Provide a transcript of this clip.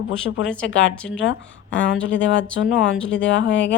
বসে পড়েছে গার্জেনরা অঞ্জলি দেওয়ার জন্য। অঞ্জলি দেওয়া হয়ে গেল।